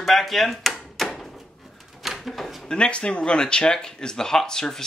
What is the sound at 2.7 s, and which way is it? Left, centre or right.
Speech, left.